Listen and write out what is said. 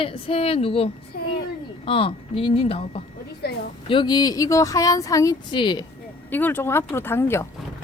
새 누구? 세윤이. 니 나와봐. 어디 있어요? 여기 이거 하얀 상 있지? 네. 이걸 조금 앞으로 당겨.